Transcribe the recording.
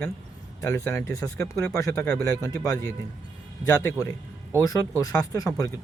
তাহলে চ্যানেলটি সাবস্ক্রাইব করে পাশে থাকা বেল আইকনটি বাজিয়ে দিন, যাতে করে ঔষধ ও স্বাস্থ্য সম্পর্কিত।